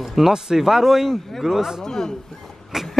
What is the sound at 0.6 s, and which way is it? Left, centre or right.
Speech, centre.